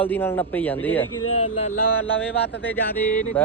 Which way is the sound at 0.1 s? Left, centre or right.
Centre.